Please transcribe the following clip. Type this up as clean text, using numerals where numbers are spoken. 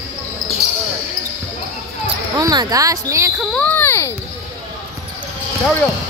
Oh my gosh, man, come on. Dario.